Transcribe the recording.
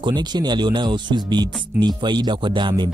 Connection alionayo Swizz Beatz ni faida kwa Diamond.